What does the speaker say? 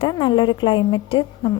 നല്ലൊരു ക്ലൈമറ്റ്.